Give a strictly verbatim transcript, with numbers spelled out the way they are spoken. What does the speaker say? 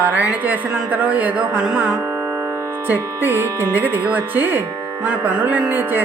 పారాయణ చేసినంతలో ఏదో హనుమ శక్తి కిందికి దిగి వచ్చి మన పనులన్నీ చే.